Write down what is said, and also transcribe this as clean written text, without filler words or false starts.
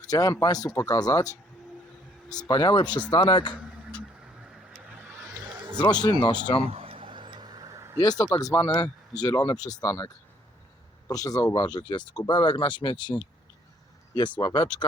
Chciałem Państwu pokazać wspaniały przystanek z roślinnością. Jest to tak zwany zielony przystanek. Proszę zauważyć, jest kubełek na śmieci, jest ławeczka.